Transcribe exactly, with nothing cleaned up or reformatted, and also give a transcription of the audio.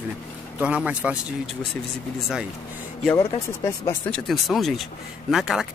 né? Tornar mais fácil de, de você visibilizar ele. E agora eu quero que vocês prestem bastante atenção, gente, na característica.